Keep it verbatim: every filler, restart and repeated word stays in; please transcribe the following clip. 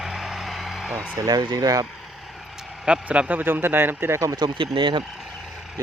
ก็เสร็จแล้วจริงๆด้วยครับ ครับสำหรับท่านผู้ชมท่านใดนะครับที่ได้เข้ามาชมคลิปนี้ครับ